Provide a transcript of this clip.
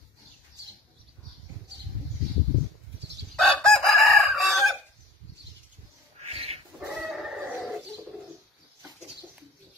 (no speech)